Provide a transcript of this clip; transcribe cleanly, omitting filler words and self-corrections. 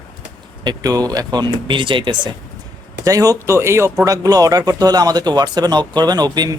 একটু এখন ভিড় যাইতেছে। যাই হোক, তো এই প্রোডাক্টগুলো অর্ডার করতে হলে আমাদেরকে হোয়াটসঅ্যাপে নক করবেন, অগ্রিম।